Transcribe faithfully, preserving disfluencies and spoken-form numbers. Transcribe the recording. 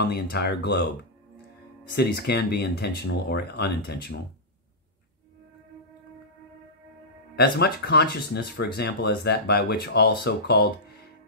The entire globe. Cities can be intentional or unintentional. As much consciousness, for example, as that by which all so-called